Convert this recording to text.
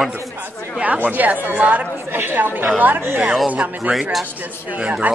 Wonderful. Yeah? Wonderful. Yes, a lot of people tell me, a lot of men tell They all look me they great, dressed as the and they're